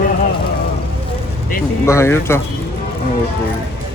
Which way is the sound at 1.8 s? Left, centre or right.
Centre.